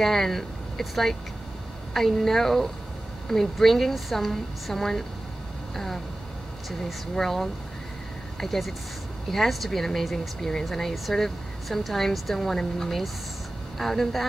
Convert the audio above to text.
Again, it's like I know, I mean, bringing someone to this world, I guess it has to be an amazing experience, and I sort of sometimes don't want to miss out on that.